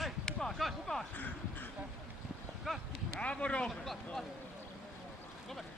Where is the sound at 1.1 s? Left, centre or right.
Left.